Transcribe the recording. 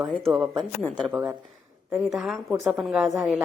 आहे तो आपण नंतर बघूयात. तर इथं हा पुढचा पण गळा झालेला.